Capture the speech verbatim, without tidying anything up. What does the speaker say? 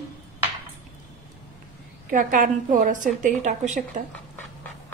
किंवा कॉर्नफ्लोअर असेल तेही टाकू शकता.